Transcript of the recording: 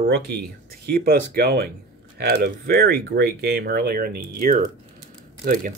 Rookie to keep us going. Had a very great game earlier in the year. I can